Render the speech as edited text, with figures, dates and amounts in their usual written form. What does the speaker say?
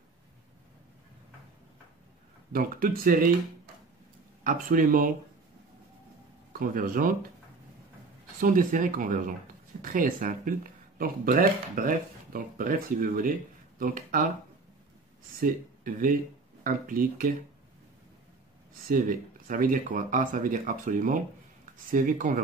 Donc toute série absolument convergente, ce sont des séries convergentes. C'est très simple. Donc bref, si vous voulez. Donc A, C, V implique CV. Ça veut dire quoi? A, ça veut dire absolument. CV convergent.